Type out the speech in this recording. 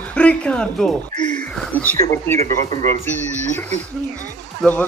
Riccardo! In 5 partite abbiamo fatto un gol, sì. Dopo.